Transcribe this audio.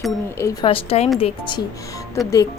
এই first time দেখছি। তো দেখতে।